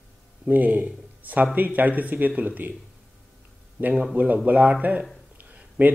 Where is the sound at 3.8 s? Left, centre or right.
Right.